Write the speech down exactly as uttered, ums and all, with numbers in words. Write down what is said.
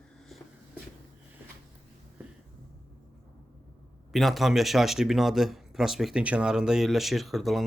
Bina tam yaşayışlı binadır. Prospektin kənarında yerləşir. Xırdalan.